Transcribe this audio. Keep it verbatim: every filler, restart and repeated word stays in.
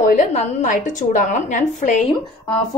Oil നന്നായിട്ട് ചൂടാകണം. ഞാൻ flame